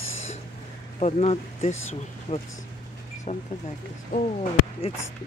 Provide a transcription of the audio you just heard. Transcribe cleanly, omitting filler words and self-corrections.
But not this one, but something like this. Oh, it's